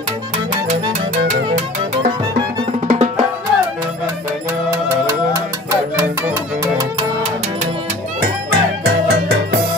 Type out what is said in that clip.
Perdóname, Señor, si esto es un pecado, un pecado de amor.